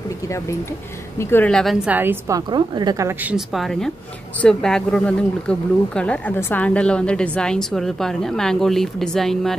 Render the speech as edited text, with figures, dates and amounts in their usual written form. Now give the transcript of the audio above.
பிடிக்குது அப்படின்ட்டு. இன்றைக்கி ஒரு 11 sarees பார்க்குறோம். அதோட கலெக்ஷன்ஸ் பாருங்கள். ஸோ பேக்ரவுண்ட் வந்து உங்களுக்கு ப்ளூ கலர், அந்த சாண்டலில் வந்து டிசைன்ஸ் வருது பாருங்கள். Mango leaf design மாதிரி.